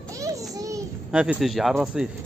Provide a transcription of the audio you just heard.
ما في تجي على الرصيف.